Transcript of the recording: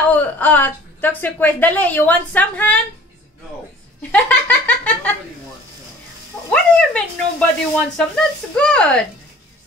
Oh, toxic waste. Dali, you want some, Han? No. Nobody wants some. What do you mean nobody wants some? That's good.